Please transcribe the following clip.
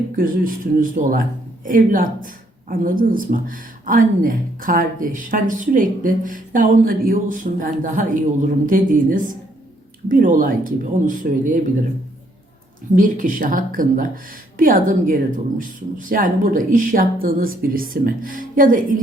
Gözü üstünüzde olan evlat, anladınız mı? Anne, kardeş, hani sürekli ya onlar iyi olsun ben daha iyi olurum dediğiniz bir olay gibi, onu söyleyebilirim. Bir kişi hakkında bir adım geri durmuşsunuz. Yani burada iş yaptığınız birisi mi ya da